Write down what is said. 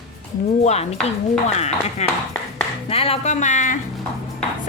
วัวไม่ใช่งัว นะเราก็มา